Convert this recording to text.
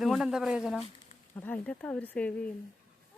ഇതുകൊണ്ട് എന്താ പ്രയോജനം? അത് അതിന്റെ അകത്ത് അവർ സേവ് ചെയ്യുന്നു.